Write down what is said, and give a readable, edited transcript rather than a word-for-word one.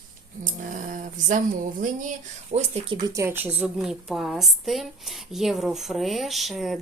В замовленні ось такі дитячі зубні пасти Єврофреш.